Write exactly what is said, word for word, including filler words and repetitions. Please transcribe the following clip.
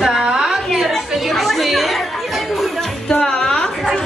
Так, Верочка, держи. Так.